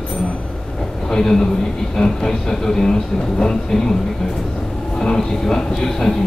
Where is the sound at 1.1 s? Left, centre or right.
Centre.